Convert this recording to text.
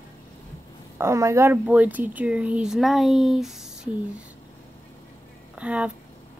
I got a boy teacher. He's nice. He's half.